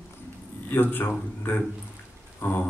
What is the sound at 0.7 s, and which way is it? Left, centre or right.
Speech, left.